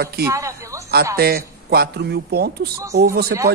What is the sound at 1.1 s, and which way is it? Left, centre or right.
A man's voice, right.